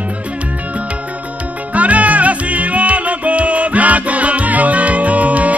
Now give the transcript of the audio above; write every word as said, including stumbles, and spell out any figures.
Arẹ́rẹ́sì ológbò. Miago.